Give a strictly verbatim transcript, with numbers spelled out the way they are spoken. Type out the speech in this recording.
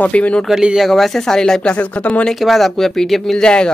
Copy में note कर लीजिएगा। वैसे सारे लाइव क्लासेस खत्म होने के बाद आपको यह P D F मिल जाएगा।